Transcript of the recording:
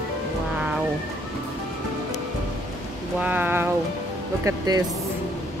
Wow. Wow. Look at this.